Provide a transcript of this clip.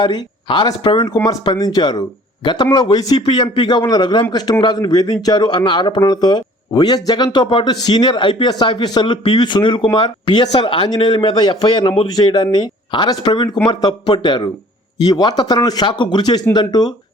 RS Praveen Kumar స్పందించారు. గతంలో YCP ఎంపీగా ఉన్న రఘురామకృష్ణంరాజును వేధించారు అన్న ఆరోపణలతో వైఎస్ జగన్తో పాటు సీనియర్ ఐపీఎస్ ఆఫీసర్లు పివి సునీల్ కుమార్, పిఎస్ఆర్ ఆంజనేయుల మీద ఎఫ్ఐఆర్ నమోదు చేయడాన్ని ఆర్ఎస్ ప్రవీణ్ కుమార్ తప్పుపట్టారు. ఈ వార్త తనను షాక్కు గురిచేసిందంటూ.